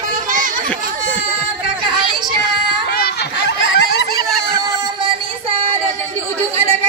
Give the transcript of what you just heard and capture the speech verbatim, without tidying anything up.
Kakak Aisyah, Kakak Naisila, Manisa, dan di ujung ada.